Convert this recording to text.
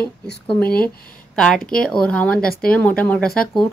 इसको मैंने काट के और हावन दस्ते में मोटा मोटा सा कूट।